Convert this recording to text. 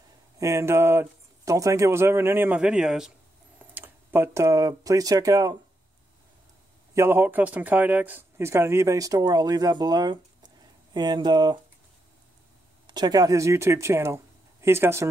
And don't think it was ever in any of my videos. But please check out Yellowhawk Custom Kydex. He's got an eBay store. I'll leave that below. And check out his YouTube channel. He's got some